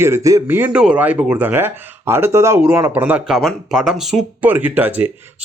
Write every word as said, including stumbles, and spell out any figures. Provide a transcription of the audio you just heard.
அங்கீகரித்து மீண்டும் ஒரு வாய்ப்பு கொடுத்தாங்க. அடுத்ததாக உருவான படம் தான் கவன். படம் சூப்பர் ஹிட் ஆச்சு.